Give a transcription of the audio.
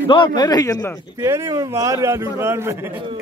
دو پھیرے ہی اندر۔ پھیرے ہن مار رہیا دکان میں۔